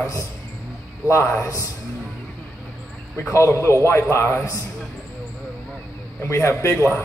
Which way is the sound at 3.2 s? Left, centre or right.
Left.